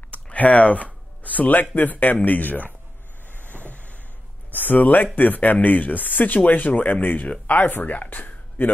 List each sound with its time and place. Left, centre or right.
0.1 s music: left
1.8 s speech: left
3.3 s vehicle: left
4.5 s speech: left